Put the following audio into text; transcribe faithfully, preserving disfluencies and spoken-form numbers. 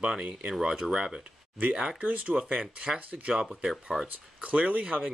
Bunny in Roger Rabbit. The actors do a fantastic job with their parts, clearly having